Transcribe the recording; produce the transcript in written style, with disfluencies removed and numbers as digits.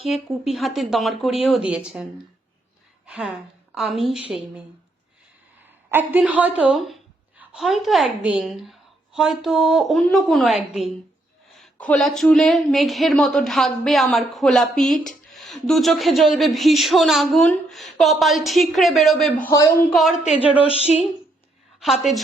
কুপি হাতে দাঁড় করিয়েও দিয়েছেন। হ্যাঁ, আমিই সেই মেয়ে। একদিন হয়তো, হয়তো একদিন, হয়তো অন্য কোনো একদিন খোলা চুলের মেঘের মতো ঢাকবে আমার খোলা পিঠ, দু চোখে জ্বলবে ভীষণ আগুন, কপাল ঠিকরে বেরোবে ভয়ঙ্কর তেজরশ্মি, হাতে।